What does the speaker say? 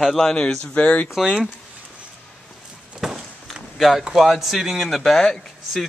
Headliner is very clean. Got quad seating in the back. Seats.